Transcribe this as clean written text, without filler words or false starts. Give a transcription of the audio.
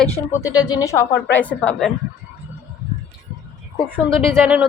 প্রতিটা জিনিস অফার প্রাইসে পাবেন। খুব সুন্দর ডিজাইনের।